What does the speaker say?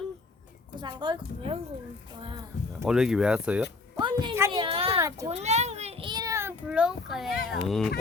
고산걸 공연 볼 거야. 오늘 여기 왜 왔어요? 오늘은 공연을 이름 불러올 거예요.